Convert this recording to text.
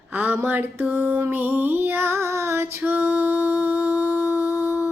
আমার তুমি আছো।